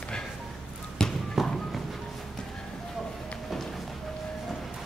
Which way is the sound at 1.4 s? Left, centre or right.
Centre.